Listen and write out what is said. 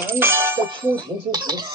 在出庭之前。